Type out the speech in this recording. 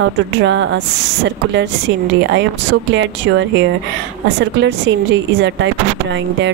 How to draw a circular scenery. I am so glad you are here. A circular scenery is a type of drawing that